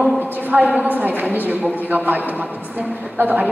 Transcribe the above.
1ファイルのサイズが 25GB までですね、などあり。